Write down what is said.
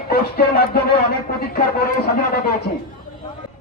কষ্টের মাধ্যমে, অনেক প্রতীক্ষার পরে স্বাধীনতা পেয়েছি।